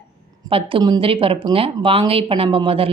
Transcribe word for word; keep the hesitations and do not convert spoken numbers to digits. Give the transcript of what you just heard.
பத்து முந்திரி பருப்புங்க. வாங்க இப்போ நம்ம முதல்ல.